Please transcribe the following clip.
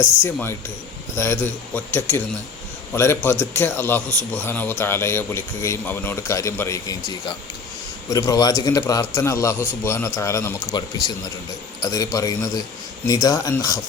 രഹസ്യമായിട്ട്, അതായത് ഒറ്റക്കിരുന്ന് വളരെ പതുക്കെ അള്ളാഹു സുബ്ഹാനഹു തആലയെ വിളിക്കുകയും അവനോട് കാര്യം പറയുകയും ചെയ്യുക. ഒരു പ്രവാചകന്റെ പ്രാർത്ഥന അള്ളാഹു സുബ്ഹാനഹു തആല നമുക്ക് പഠിപ്പിച്ചു തന്നിട്ടുണ്ട്. അതിൽ പറയുന്നത് നിദാ അൻ.